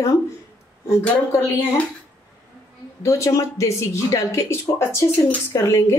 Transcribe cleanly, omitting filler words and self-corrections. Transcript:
हम गरम कर लिए हैं। 2 चम्मच देसी घी डाल के इसको अच्छे से मिक्स कर लेंगे।